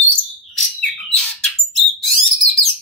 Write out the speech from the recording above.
(no speech)